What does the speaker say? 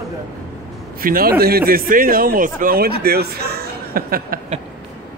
Final de 2016 não, moço, pelo amor de Deus.